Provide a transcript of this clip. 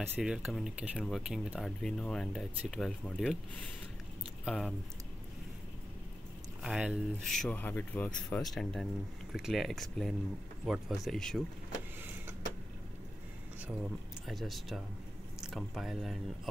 My serial communication working with Arduino and HC12 module. I'll show how it works first and then quickly explain what was the issue. So I just compile and